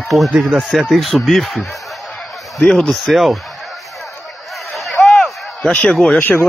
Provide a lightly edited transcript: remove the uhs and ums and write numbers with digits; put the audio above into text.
Porra, tem que dar certo, tem que subir, filho. Deus do céu. Já chegou, já chegou.